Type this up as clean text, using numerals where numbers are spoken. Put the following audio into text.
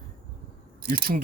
유충.